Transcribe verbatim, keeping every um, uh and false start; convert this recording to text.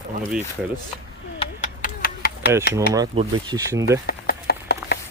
Onu bir yıkarız. Evet, şimdi Murat buradaki işinde.